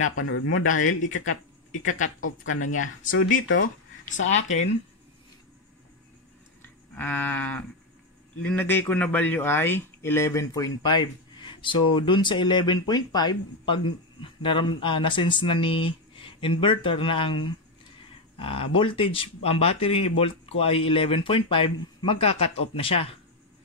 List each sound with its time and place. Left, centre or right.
0.0 s speech: left
3.6 s speech: left
7.0 s sheep: centre
8.4 s speech: centre